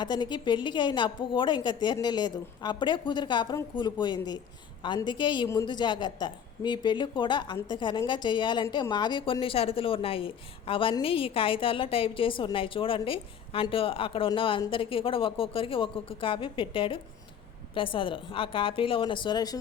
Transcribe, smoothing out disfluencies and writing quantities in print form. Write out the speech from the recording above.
అతనికి పెళ్ళికి అయిన అప్పు కూడా ఇంకా తీరనే లేదు. అప్పుడే కూతురు కాపురం కూలిపోయింది. అందుకే ఈ ముందు జాగ్రత్త. మీ పెళ్ళి కూడా అంత ఘనంగా చేయాలంటే మావి కొన్ని షరతులు ఉన్నాయి. అవన్నీ ఈ కాగితాల్లో టైప్ చేసి ఉన్నాయి చూడండి అంటూ అక్కడ ఉన్న అందరికీ కూడా ఒక్కొక్కరికి ఒక్కొక్క కాపీ పెట్టాడు ప్రసాదరావు. ఆ కాపీలో ఉన్న సురేష్.